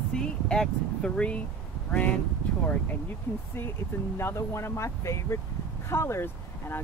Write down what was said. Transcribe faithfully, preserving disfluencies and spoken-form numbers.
C X three Grand Touring, and you can see it's another one of my favorite colors, and I